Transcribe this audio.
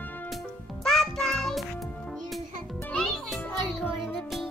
Bye-bye. You are going to be.